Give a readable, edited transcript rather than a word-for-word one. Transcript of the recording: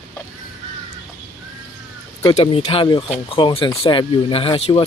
ก็จะมีท่าเรือของคลองแสนแสบอยู่นะฮะชื่อว่า